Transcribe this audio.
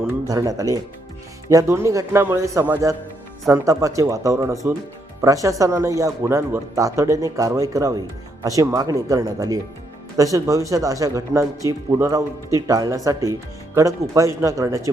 म्हणून धरण्यात आली आहे. या दोन्ही घटनांमुळे समाजात संतापाचे वातावरण असून प्रशासनाने या गुन्ह्यांवर तातडीने कारवाई करावी अशी मागणी करण्यात आली आहे. तसेच भविष्यात अशा घटनांची पुनरावृत्ती टाळण्यासाठी कडक उपाययोजना करण्याची.